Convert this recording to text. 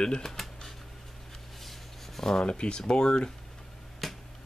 On a piece of board.